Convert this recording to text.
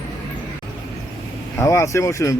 হাওয়া আছে মৌসুমে।